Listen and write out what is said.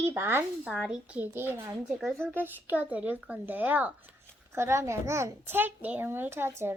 만 마리키리라는 책을 소개시켜 드릴 건데요. 그러면은 책 내용을 찾으러.